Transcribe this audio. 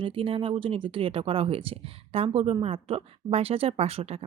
3 আনা ওজনের ভিতরে এটা করা হয়েছে। দাম পড়বে মাত্র 22,500 টাকা।